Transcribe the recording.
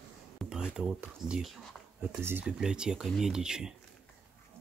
Да, это вот где? Это здесь библиотека Медичи.